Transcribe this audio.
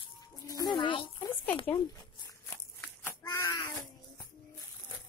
Dali. Alis ka dyan. Wow.